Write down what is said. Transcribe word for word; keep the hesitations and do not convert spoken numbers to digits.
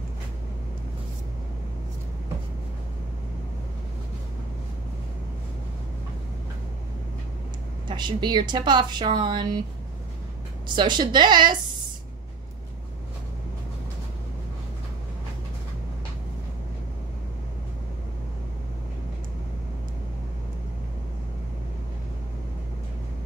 That should be your tip-off, Sean. So should this.